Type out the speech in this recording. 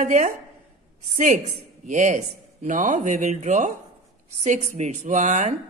There? 6. Yes. Now we will draw 6 beads. 1,